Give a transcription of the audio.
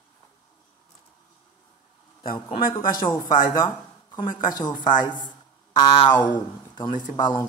Então, como é que o cachorro faz, ó? Como é que o cachorro faz? Au! Então, nesse balão.